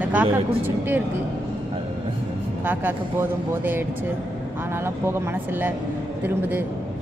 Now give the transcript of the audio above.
இந்த காக்கா குடிச்சுக்கிட்டே இருக்கு. காக்காக்கு போதும் போதே ஆயிடுச்சு. ஆனாலும் போக மனசில்லை, திரும்புது.